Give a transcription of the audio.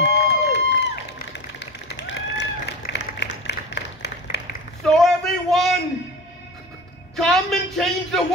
So everyone, come and change the